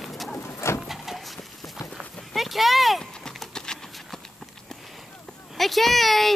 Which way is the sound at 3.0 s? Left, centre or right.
Centre.